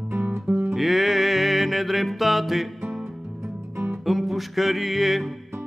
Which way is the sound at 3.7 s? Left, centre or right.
Right.